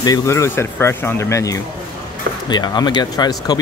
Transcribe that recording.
They literally said fresh on their menu. Yeah, I'm gonna try this Kobe.